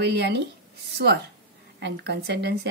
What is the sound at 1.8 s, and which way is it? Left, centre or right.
Speech, right.